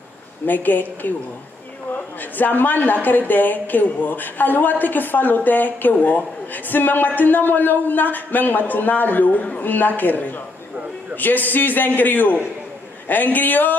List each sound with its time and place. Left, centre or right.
0.5 s speech: left
2.3 s speech: left